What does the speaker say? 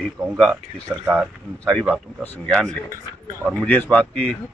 यही कहूँगा कि सरकार इन सारी बातों का संज्ञान ले और मुझे इस बात की।